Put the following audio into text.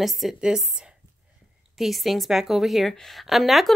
Let's sit these things back over here. I'm not going